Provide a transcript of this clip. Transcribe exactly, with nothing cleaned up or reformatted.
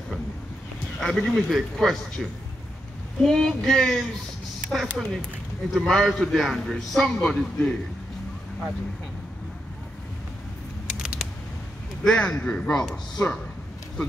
I begin with a question. Who gave Stephanie into marriage to DeAndre? Somebody did. DeAndre, brother, sir. So